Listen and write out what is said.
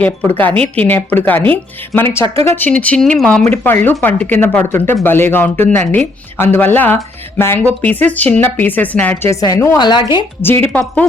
ఎప్పుడు కానీ తినేప్పుడు కానీ మనకి చక్కగా చిన్ని చిన్ని మామిడి పళ్ళు పంట కింద పడుతుంటే భలేగా ఉంటుందండి. అందువల్ల మ్యాంగో పీసెస్ చిన్న పీసెస్ని యాడ్ చేశాను. అలాగే జీడిపప్పు,